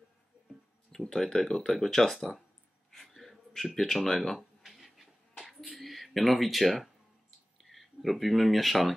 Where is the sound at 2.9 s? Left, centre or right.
Centre.